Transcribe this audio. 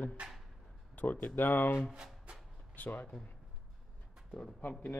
Torque it down so I can throw the pumpkin in.